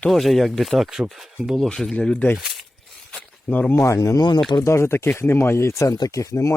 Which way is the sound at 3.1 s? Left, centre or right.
Centre.